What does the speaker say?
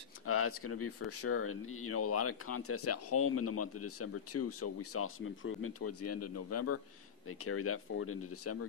That's going to be for sure. And, you know, a lot of contests at home in the month of December, too. So we saw some improvement towards the end of November. They carried that forward into December.